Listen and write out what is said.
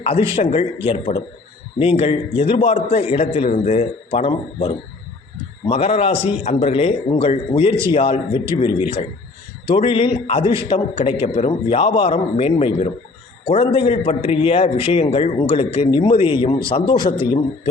அதிர்ஷ்டங்கள் ஏற்படும். நீங்கள் எதிர்பார்த்த இடத்திலிருந்து பணம் வரும். மகர ராசி அன்பர்களே, உங்கள் முயற்சியால் வெற்றி பெறுவீர்கள். தொழிலில் அதிர்ஷ்டம் கிடைக்கப்பெறும். வியாபாரம் மேன்மை பெறும். குழந்தைகள் பற்றிய விஷயங்கள் உங்களுக்கு நிம்மதியையும் சந்தோஷத்தையும்.